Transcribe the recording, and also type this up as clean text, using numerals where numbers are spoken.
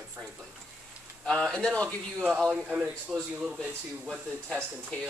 Frankly. And then I'll give you, I'm going to expose you a little bit to what the test entails.